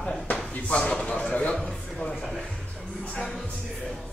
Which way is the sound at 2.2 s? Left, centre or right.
Centre.